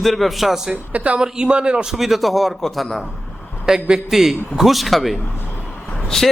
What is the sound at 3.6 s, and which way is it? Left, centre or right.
A man's voice, centre.